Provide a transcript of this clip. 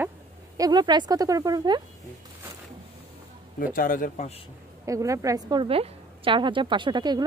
এগুলোর প্রাইস কত করে পড়বে? 4500। এগুলোর প্রাইস পড়বে 4500 টাকা। এগুলো।